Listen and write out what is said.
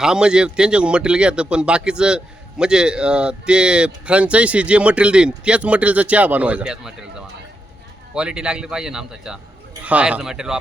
हा, म्हणजे त्यांच्या मटेरियल घ्या, पण बाकीचं म्हणजे ते फ्रँचायसी जे मटेरियल देईन त्याच मटेरियलचा चहा बनवायचा. त्याच मटेरियलचा बनवायचा. क्वालिटी लागली पाहिजे ना आमचा चहा. बाहेरचं मटेरियल.